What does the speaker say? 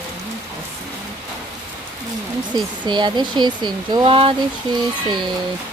Xim xiav tib si, xim ntsuab tib si, xim.